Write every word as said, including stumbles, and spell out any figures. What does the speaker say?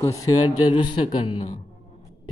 को शेयर जरूर से करना।